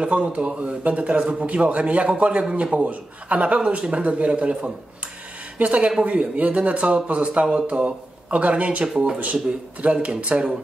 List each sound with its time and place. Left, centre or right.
0.0 s speech: right
3.5 s speech: right
8.8 s speech: centre
9.2 s speech: right